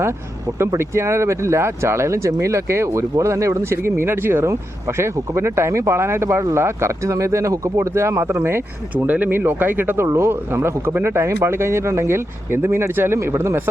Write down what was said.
ഒട്ടും പിടിക്കാനായിട്ട് പറ്റില്ല. ചാളയിലും ചെമ്മീനിലൊക്കെ ഒരുപോലെ തന്നെ ഇവിടുന്ന് ശരിക്കും മീൻ അടിച്ച് കയറും. പക്ഷേ ഹുക്കപ്പിന്റെ ടൈമിംഗ് പാളാനായിട്ട് പാടില്ല. കറക്റ്റ് സമയത്ത് തന്നെ ഹുക്കപ്പ് കൊടുത്താൽ മാത്രമേ ചൂണ്ടയിൽ മീൻ ലോക്കായി കിട്ടത്തുള്ളൂ. നമ്മുടെ ഹുക്കപ്പിന്റെ ടൈമിംഗ് പാളി കഴിഞ്ഞിട്ടുണ്ടെങ്കിൽ എന്ത് മീൻ അടിച്ചാലും ഇവിടുന്ന് മെസ്സ.